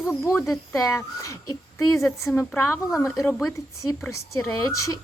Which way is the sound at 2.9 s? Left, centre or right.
Centre.